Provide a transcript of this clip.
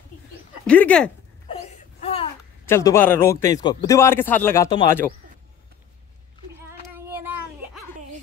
गिर गए। चल दोबारा रोकते हैं इसको, दीवार के साथ लगाता हूँ, आ जाओ।